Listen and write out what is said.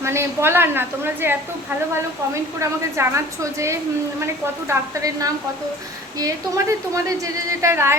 মানে বলার না, তোমরা যে এত ভালো ভালো কমেন্ট করে আমাকে জানাচ্ছ যে মানে কত ডাক্তারের নাম, কত ইয়ে, তোমাদের তোমাদের যে যেটা রায়।